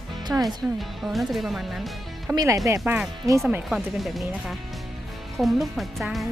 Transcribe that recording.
ใช่ใช่เออน่าจะเป็นประมาณนั้นเขามีหลายแบบมาก นี่สมัยก่อนจะเป็นแบบนี้นะคะ คมรูปหัวใจ